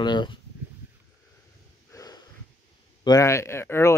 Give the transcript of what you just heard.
Don't know. But early.